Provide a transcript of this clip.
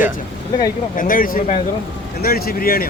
ഇല്ല, കഴിക്കണം. എന്താ കഴിച്ചത്? മാനേജറുണ്ട്. എന്താ കഴിച്ചു? ബിരിയാണിയോ?